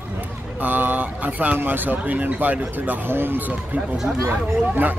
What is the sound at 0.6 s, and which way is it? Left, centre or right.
Speech, right.